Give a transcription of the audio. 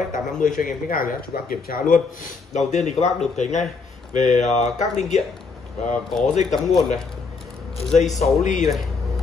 850 cho anh em khách hàng nhé. Chúng ta kiểm tra luôn. Đầu tiên thì các bác được thấy ngay về các linh kiện, có dây cắm nguồn này, dây 6 ly này.